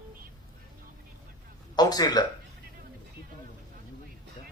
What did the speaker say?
Out சைடில்.